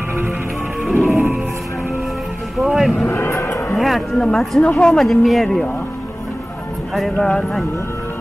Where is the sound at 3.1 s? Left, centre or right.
Left.